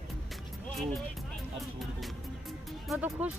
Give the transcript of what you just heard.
झूठ, आप झूठ बोल रहे हो। मैं तो खुश।